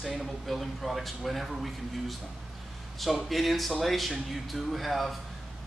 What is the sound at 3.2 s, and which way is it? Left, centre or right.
A man's voice, centre.